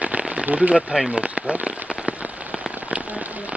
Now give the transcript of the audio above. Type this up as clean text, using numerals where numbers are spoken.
どれがタイのですか？